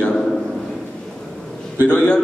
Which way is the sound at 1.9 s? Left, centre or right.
Left.